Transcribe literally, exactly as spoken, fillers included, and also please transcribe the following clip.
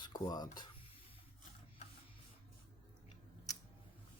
Skład.